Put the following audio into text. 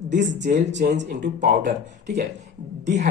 This gel change into powder, ठीक है।